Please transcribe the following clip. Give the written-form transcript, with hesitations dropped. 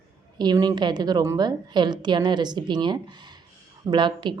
Evening டயத்துக்கு ரொம்ப ஹெல்த்தியான ரெசிபிங்க. Black tea.